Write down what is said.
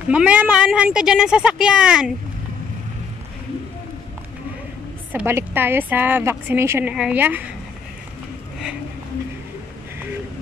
Mamaya maanhan ka dyan ng sasakyan. So, balik tayo sa vaccination area.